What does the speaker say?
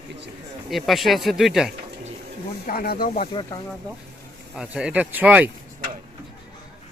এ পাশে আছে দুইটা। টানা দাও, বাচ্চা টানা দাও। আচ্ছা, এটা 6।